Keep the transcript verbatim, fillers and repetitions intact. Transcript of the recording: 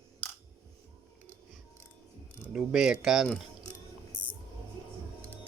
มาดูเบรกกัน